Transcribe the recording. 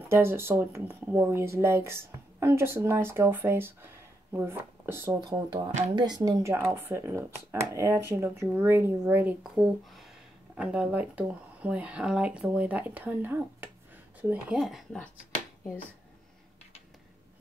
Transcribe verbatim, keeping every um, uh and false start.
Desert Sword Warrior's legs, and just a nice girl face with a sword holder. And this ninja outfit looks, it actually looks really, really cool, and I like the way I like the way that it turned out. So yeah, that is.